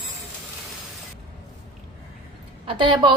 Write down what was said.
आता ह्या बाउल.